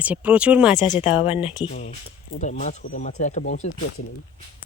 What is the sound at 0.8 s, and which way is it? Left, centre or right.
Speech, centre.